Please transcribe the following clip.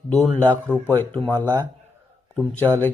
2 लाख रुपये तुम्हाला तुमच्या.